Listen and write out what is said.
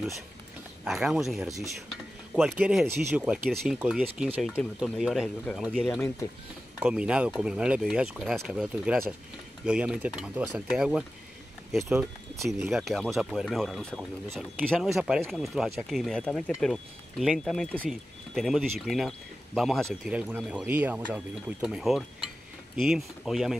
Hagamos ejercicio. Cualquier ejercicio, cualquier 5, 10, 15, 20 minutos, media hora de ejercicio que hagamos diariamente, combinado con las bebidas azucaradas, carbohidratos, grasas y obviamente tomando bastante agua, esto significa que vamos a poder mejorar nuestra condición de salud. Quizá no desaparezcan nuestros achaques inmediatamente, pero lentamente, si tenemos disciplina, vamos a sentir alguna mejoría, vamos a dormir un poquito mejor y obviamente.